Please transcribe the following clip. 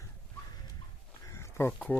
По.